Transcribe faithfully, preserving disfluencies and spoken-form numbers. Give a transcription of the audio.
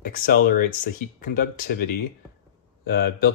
accelerates the heat conductivity uh, built.